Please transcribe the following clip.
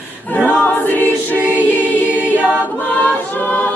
Розріши її, як бажаєш.